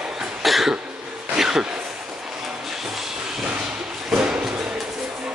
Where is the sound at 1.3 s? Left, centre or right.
Centre.